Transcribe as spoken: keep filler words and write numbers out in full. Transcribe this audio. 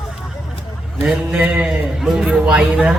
แน่แน่ๆมึงนี่ไวนะ